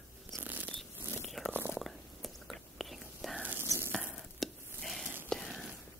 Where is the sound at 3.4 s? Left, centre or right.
Right.